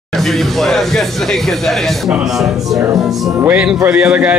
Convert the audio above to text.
I was gonna say, because that is coming out of the terrible. Waiting for the other guy.